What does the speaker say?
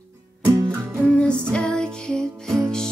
In this delicate picture.